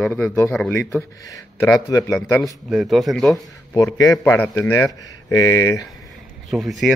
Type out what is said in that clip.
De dos arbolitos. Trato de plantarlos de dos en dos. ¿Por qué? Para tener suficiente.